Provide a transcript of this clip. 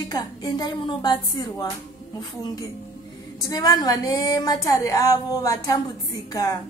Endai munobatsirwa mufunge. Tine vanhu vane matare avo vatambudzika.